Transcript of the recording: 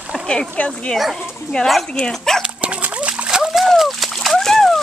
Okay, here it comes again. You got to act again. Oh no! Oh no!